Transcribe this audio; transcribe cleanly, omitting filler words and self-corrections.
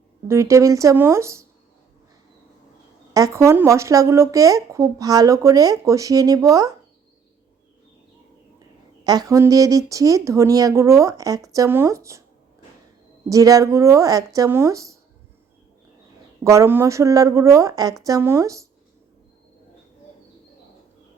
2 table চামচ। এখন মশলাগুলোকে খুব ভালো করে কষিয়ে নিব। এখন দিয়ে দিচ্ছি ধনিয়া গুঁড়ো 1 চামচ, জিরার গুঁড়ো 1 চামচ, গরম মশলার গুঁড়ো 1 চামচ।